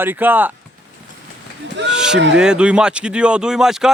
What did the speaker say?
Harika. Şimdi Duymaç gidiyor. Duymaç.